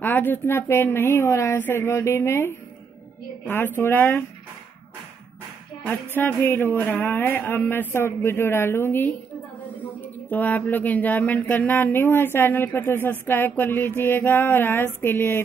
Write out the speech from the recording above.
आज उतना पेन नहीं हो रहा है सर बॉडी में, आज थोड़ा अच्छा फील हो रहा है। अब मैं शॉर्ट वीडियो डालूंगी, तो आप लोग एंजॉयमेंट करना। न्यू है चैनल पर तो सब्सक्राइब कर लीजिएगा। और आज के लिए।